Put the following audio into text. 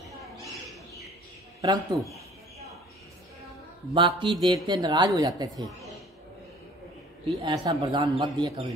परंतु बाकी देवते नाराज हो जाते थे कि ऐसा वरदान मत दिया करो।